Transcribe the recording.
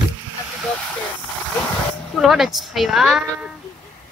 I have to go upstairs. Tu lo da chai ba.